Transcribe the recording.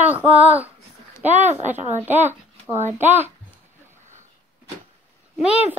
خا، دال فتحة دا، خا دا. ميم.